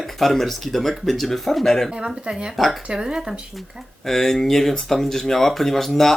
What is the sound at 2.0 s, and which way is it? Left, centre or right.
Speech, right.